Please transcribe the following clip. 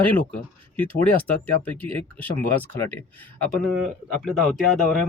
लोक ही थोडी असतात, त्यापैकी एक शंभूराज खलाटे. आपण आपल्या धावत्या दौऱ्या.